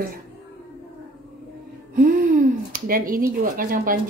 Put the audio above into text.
Dan ini juga kacang panjang.